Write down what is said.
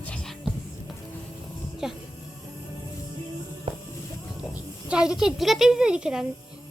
자, 이렇게 네가 때리면 이렇게 난.